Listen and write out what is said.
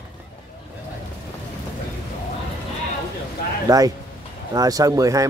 Đây, sân 12.